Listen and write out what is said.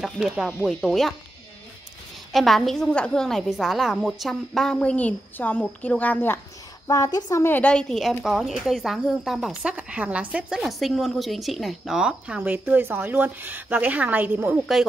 Đặc biệt vào buổi tối ạ. Em bán Mỹ Dung Dạ Hương này với giá là 130.000 cho 1 kg thôi ạ. Và tiếp sau bên này đây thì em có những cây giáng hương tam bảo sắc, hàng lá xếp rất là xinh luôn cô chú anh chị này. Đó, hàng về tươi rói luôn. Và cái hàng này thì mỗi một cây có